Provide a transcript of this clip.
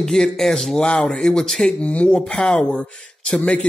Get as louder. It would take more power to make it.